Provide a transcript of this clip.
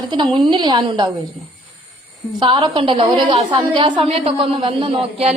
മുന്നിൽ ഞാനുണ്ടാവുമായിരുന്നു. സാറൊക്കെ ഉണ്ടല്ലോ, ഒരു സന്ധ്യാസമയത്തൊക്കെ ഒന്ന് വന്ന് നോക്കിയാൽ.